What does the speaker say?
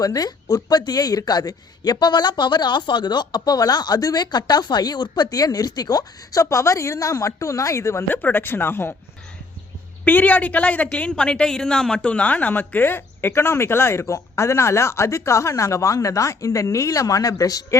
வந்து உற்பத்தியே இருக்காது. எப்போவெல்லாம் power of ஆகுதோ அப்போவெல்லாம் அதுவே கட் ஆஃப் ஆகி உற்பத்தியை நிறுத்திக்கும். ஸோ பவர் இருந்தால் மட்டும்தான் இது வந்து ப்ரொடக்ஷன் ஆகும். பீரியாடிக்கலாக இதை க்ளீன் பண்ணிகிட்டே இருந்தால் மட்டும்தான் நமக்கு எக்கனாமிக்கலாக இருக்கும். அதனால் அதுக்காக நாங்கள் வாங்கினதான் இந்த நீளமான ப்ரஷ்.